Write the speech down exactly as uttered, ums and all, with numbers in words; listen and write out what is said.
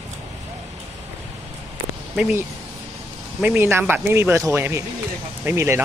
ไม่มี ไม่มีนามบัตรไม่มีเบอร์โทรไงพี่ ไม่มีเลยครับ ไม่มีเลยเนาะ